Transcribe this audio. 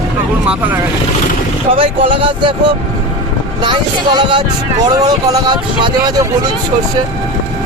মাথা দেখা যায়। সবাই কলা গাছ দেখো, নাইস কলা গাছ, বড় বড় কলা গাছ, মাঝে মাঝে হলুদ সর্ষে।